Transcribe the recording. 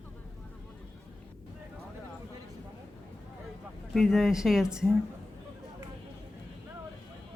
Pizza এসে গেছে।